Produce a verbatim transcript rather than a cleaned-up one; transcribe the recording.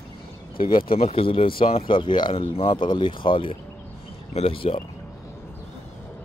تلقى تمركز الإنسان أكثر فيها عن المناطق اللي خالية من الأشجار.